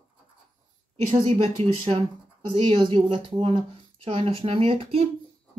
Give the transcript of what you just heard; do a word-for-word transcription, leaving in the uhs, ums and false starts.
És az i betű sem. Az é az jó lett volna. Sajnos nem jött ki.